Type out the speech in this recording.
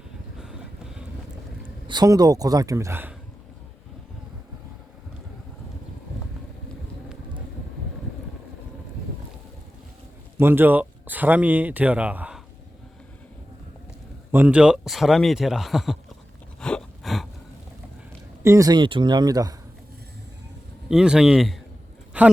송도 고등학교입니다. 먼저 사람이 되어라. 먼저 사람이 되라. 인성이 중요합니다. 인성이.